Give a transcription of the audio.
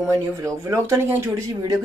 My new vlog. Vlog तो नहीं कहेंगे, छोटी सी वीडियो।